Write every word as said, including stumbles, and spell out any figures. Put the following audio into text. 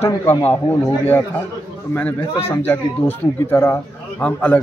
का माहौल हो गया था, तो मैंने बेहतर समझा कि दोस्तों की तरह हम अलग।